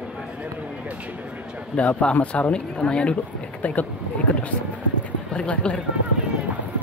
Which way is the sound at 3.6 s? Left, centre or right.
Left.